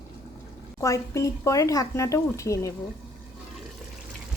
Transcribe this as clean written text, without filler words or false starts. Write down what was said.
কয়েক মিনিট পরে ঢাকনাটা উঠিয়ে নেব।